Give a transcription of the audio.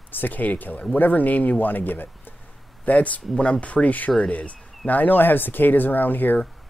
Cicada killer, whatever name you want to give it. That's what I'm pretty sure it is. Now, I know I have cicadas around here.